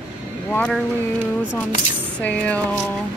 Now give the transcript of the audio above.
Waterloo's on sale.